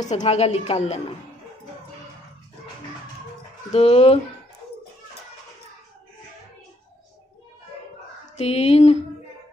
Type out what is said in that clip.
से धागा निकाल लेना। 2 3।